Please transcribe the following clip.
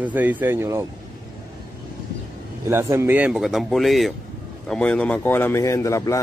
Ese diseño, loco. Y la hacen bien porque están pulidos. Están poniendo más cola, mi gente, la planta.